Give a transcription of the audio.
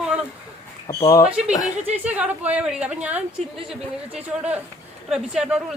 അപ്പോൾ പക്ഷെ ബിനീഷ ചേച്ചിയൊക്കെ അവിടെ പോയ വഴി. അപ്പൊ ഞാൻ ചിന്തിച്ചു, ബിനീഷ ചേച്ചിയോട് റബിച്ചേട്ടനോട്.